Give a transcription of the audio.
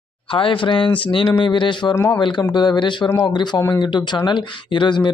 Hi friends, నేను మీ Veeresh Varma. Welcome to the Veeresh Varma agri farming YouTube channel. ఈరోజు మీరు